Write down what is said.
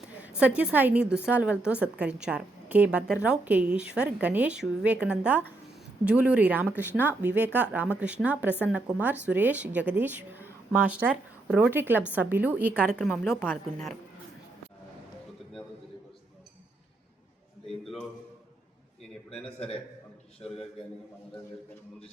సత్యసాయిని దుస్సాల్వలతో సత్కరించారు. K Bhadrarao, K Eshwar, Ganesh, Vivekananda, Juluri Ramakrishna, Viveka Ramakrishna, Prasanna Kumar, Suresh, Jagadish master, rotary club సభ్యులు ఈ కార్యక్రమంలో పాల్గొన్నారు. కృతజ్ఞతలు తెలియపరుస్తున్నాను. అంటే ఇందులో నేను ఎప్పుడైనా సరే మన కిషోర్ గారు కానీ, మంగరాజ్ గారు కానీ ముందు.